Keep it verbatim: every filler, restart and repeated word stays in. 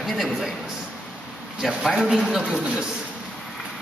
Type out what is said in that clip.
けでございます。じゃあバイオリンの曲です。